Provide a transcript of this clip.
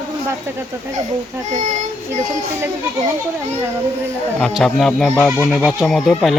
বাচ্চা কাচ্চা থাকে, বউ থাকে, এরকম ছেলে যদি গ্রহণ করে আমি আলহামদুলিল্লাহ। আচ্ছা, আপনি আপনার বা বোনের বাচ্চার মতো পাইলে।